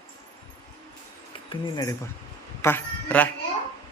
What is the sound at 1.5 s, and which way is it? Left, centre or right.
A man's voice, centre.